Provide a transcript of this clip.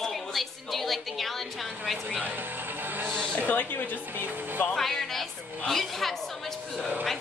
Cream place and do like the gallon challenge of ice cream. I feel like you would just be vomiting. Fire and ice. You'd have so much poop. I